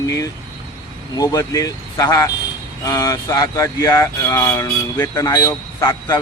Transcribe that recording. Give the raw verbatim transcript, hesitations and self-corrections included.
मोबदले सहा अ, सहाचा जी आर वेतन आयोग, सातचा.